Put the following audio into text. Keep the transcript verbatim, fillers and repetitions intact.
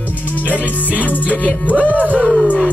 Let me see you lick it. Woo!